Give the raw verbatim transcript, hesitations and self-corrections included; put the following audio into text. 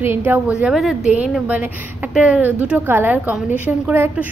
গ্রিনটাও বোঝা যাবে। তো দেন মানে একটা দুটো কালার কম্বিনেশন করে একটা।